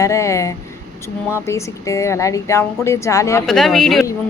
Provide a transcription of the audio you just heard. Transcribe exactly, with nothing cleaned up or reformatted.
வேறு சும்மா பேசிக்கிட்டு விளையாடிக்கிட்டு அவன் கூட ஜாலியாக அப்பதான் வீடியோ. இவங்க.